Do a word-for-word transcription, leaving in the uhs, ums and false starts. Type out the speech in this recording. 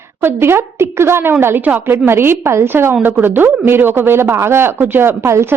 కొద్దిగా థిక్గానే ఉండాలి చాక్లెట్, మరీ పల్చగా ఉండకూడదు. మీరు ఒకవేళ బాగా కొంచెం పల్చ.